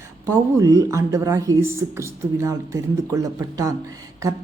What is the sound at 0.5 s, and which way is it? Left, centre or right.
Speech, centre.